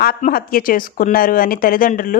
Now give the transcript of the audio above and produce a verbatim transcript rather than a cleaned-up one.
ఆత్మహత్య చేసుకున్నారు అని తల్లిదండ్రులు.